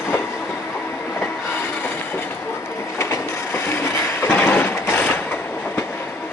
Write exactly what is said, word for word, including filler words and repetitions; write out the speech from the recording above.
(no speech)